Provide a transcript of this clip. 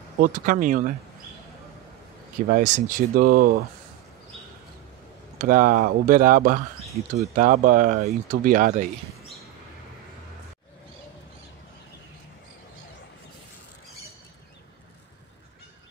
Outro caminho, né? Que vai sentido para Uberaba, Ituiutaba, Itumbiara aí.